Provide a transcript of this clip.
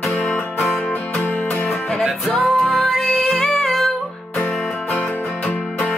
And I don't want you.